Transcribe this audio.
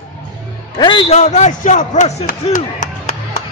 There you go. Nice job, Preston, too.